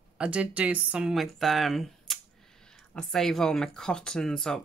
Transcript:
I did do some with I save all my cottons up.